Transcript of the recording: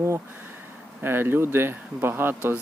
Люди багато.